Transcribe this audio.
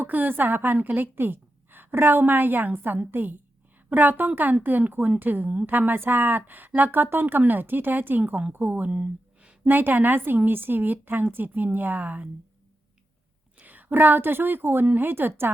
คือสหพันธ์กาแล็กติก เรามาอย่างสันติ เราต้องการเตือนคุณถึงธรรมชาติและก็ต้นกำเนิดที่แท้จริงของคุณ ในฐานะสิ่งมีชีวิตทางจิตวิญญาณ เราจะช่วยคุณให้จดจำ